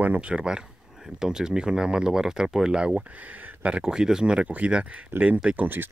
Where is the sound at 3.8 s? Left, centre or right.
Centre.